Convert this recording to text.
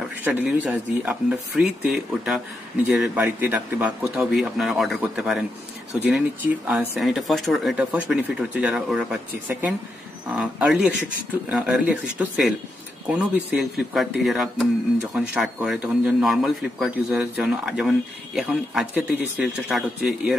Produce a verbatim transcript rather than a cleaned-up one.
Extra delivery charge দিয়ে আপনারা ফ্রিতে ওটা নিজের বাড়িতে ডাকতে বা কোথাও বি আপনারা অর্ডার করতে পারেন। সো জেনে নিচ্ছি, এটা ফার্স্ট এটা ফার্স্ট বেনিফিট হচ্ছে যারা ওরা পাচ্ছে। Second, early access to early access to sale. কোনো বি সেল ফ্লিপকার্ট থেকে যারা যখন স্টার্ট করে, তখন যেমন normal Flipkart user যেমন যেমন এখন আজকের থেকে যে সেলসটা স্টার্ট হচ্ছে, এর।